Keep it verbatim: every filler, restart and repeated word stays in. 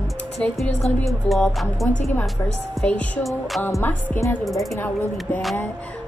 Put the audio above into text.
Today's video is going to be a vlog. I'm going to get my first facial. Um, my skin has been breaking out really bad.